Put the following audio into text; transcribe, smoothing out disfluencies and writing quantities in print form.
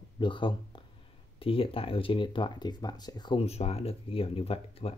được không? Thì hiện tại ở trên điện thoại thì các bạn sẽ không xóa được cái kiểu như vậy. Các bạn.